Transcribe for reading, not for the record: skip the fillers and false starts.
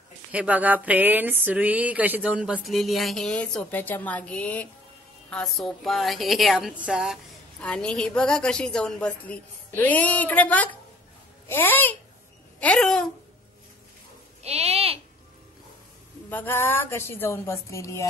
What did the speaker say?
हे बघा फ्रेंड्स, रुई कशी जाऊन बसलेली आहे सोफ्याच्या मागे. हा सोफा आहे आमचा आणि ही बघा कशी जाऊन बसली. रुई, इकडे बघ. ए ए रू, बघा कशी जाऊन बसलेली आहे.